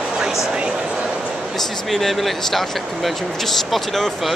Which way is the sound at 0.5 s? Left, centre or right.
Right.